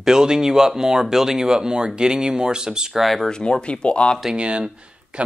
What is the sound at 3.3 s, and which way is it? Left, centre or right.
Speech, left.